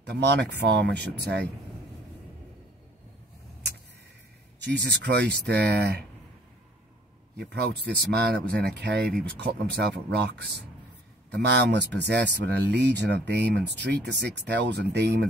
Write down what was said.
Demonic form, I should say. Jesus Christ, he approached this man that was in a cave. He was cutting himself with rocks. The man was possessed with a legion of demons, 3,000 to 6,000 demons.